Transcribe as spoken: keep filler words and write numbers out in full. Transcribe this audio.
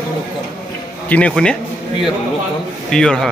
किने कुने? Pure local. Pure.